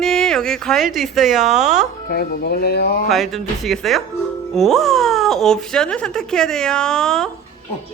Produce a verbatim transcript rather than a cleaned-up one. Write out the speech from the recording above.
네, 여기 과일도 있어요. 과일 뭐 먹을래요? 과일 좀 주시겠어요? 우와, 옵션을 선택해야 돼요. 어.